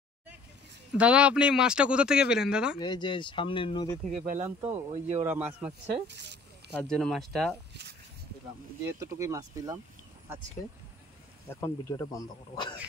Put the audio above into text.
দাদা, আপনি মাছটা কোথা থেকে পেলেন দাদা? এই যে সামনে নদী থেকে পেলাম তো, ওই যে ওরা মাছ মারছে, তার জন্য মাছটা পেলাম। যে এতটুকুই মাছ পেলাম আজকে। এখন ভিডিওটা বন্ধ করবো।